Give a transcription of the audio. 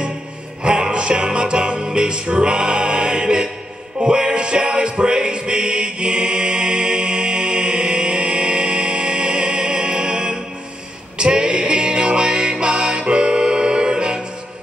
How shall my tongue describe it? Where shall his praise begin? Taking away my burdens.